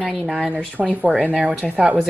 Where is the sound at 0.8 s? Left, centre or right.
Centre.